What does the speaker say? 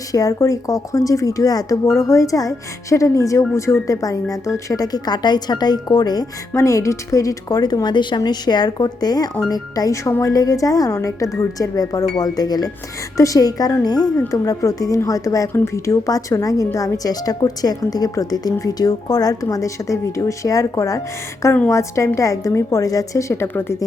Share করি, কখন যে ভিডিও এত বড় হয়ে যায় সেটা নিজেও বুঝে উঠতে পারি না। তো সেটাকে কাটাই ছাটাই করে, মানে এডিট ফেডিট করে তোমাদের সামনে শেয়ার করতে অনেকটাই সময় লেগে যায় আর অনেকটা ধৈর্যের ব্যাপারও বলতে গেলে। তো সেই কারণে তোমরা প্রতিদিন হয়তো বা এখন ভিডিও পাচ্ছ না, কিন্তু আমি চেষ্টা করছি এখন থেকে প্রতিদিন ভিডিও করার, তোমাদের সাথে ভিডিও শেয়ার করার, কারণ ওয়াচ টাইমটা একদমই পড়ে যাচ্ছে, সেটা প্রতিদিন।